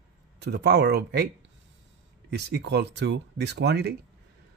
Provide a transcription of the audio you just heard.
To the power of 8 is equal to this quantity.